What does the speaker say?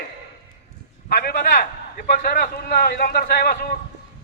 आम्ही बघा, दीपक सर असू ना इनामदार साहेब असू.